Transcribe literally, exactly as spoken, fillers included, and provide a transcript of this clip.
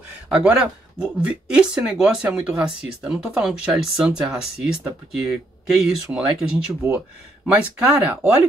Agora, esse negócio é muito racista. Não tô falando que o Charles Santos é racista, porque que isso, moleque, a gente boa. Mas, cara, olha.